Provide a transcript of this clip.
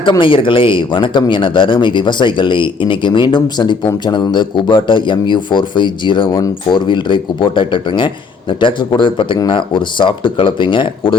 வணக்கம் நேயர்களே, வணக்கம் என தருமை விவசாயிகளே. இன்றைக்கி மீண்டும் சந்திப்போம் சேனல் வந்து Kubota MU4501 4 wheel drive Kubota டிராக்டருங்க. இந்த டிராக்டர் கூடவே பார்த்தீங்கன்னா ஒரு சாஃப்ட் கலப்பைங்க. கூட.